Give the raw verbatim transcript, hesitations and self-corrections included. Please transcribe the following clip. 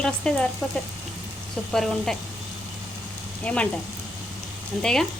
వస్తే సరిపోతాయి, సూపర్గా ఉంటాయి. ఏమంటారు? అంతేగా.